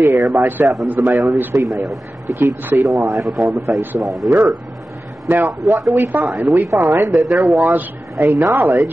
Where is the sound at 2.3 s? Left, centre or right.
Right.